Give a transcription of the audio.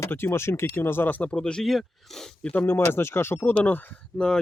Тобто ті машинки, які у нас зараз на продажі є, і там немає значка, що продано на.